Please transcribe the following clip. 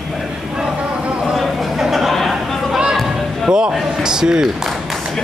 おしい。